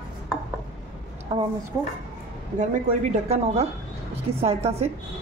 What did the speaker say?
अब हम इसको घर में कोई भी ढक्कन होगा उसकी सहायता से।